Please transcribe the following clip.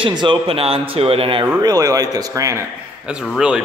Kitchen's open onto it, and I really like this granite. That's really